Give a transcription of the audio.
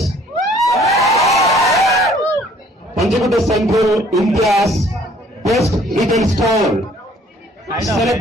Panjagutta Central, India's best retail store.